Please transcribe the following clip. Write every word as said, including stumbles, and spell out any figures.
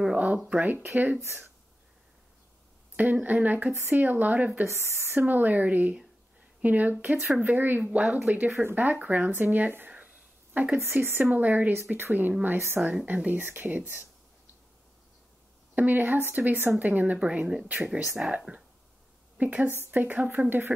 Were all bright kids. And, and I could see a lot of the similarity, you know, kids from very wildly different backgrounds, and yet I could see similarities between my son and these kids. I mean, it has to be something in the brain that triggers that, because they come from different